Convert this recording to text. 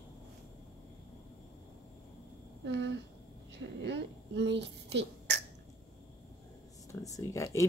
Let me think. So you got 80.